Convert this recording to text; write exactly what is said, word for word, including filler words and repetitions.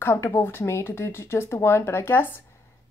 comfortable to me to do just the one, but I guess